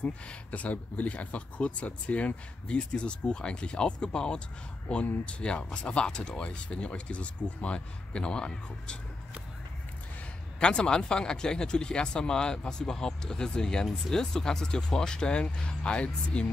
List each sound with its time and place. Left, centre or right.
0.0 s speech: left
10.6 s speech: centre